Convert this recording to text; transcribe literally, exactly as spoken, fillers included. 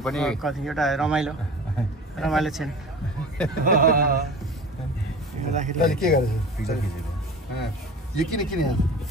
पनि कति एउटा रमाइलो रमाइलो क्षण हेर्दाखेरि। तैँले के गरेछ? यो किन किन?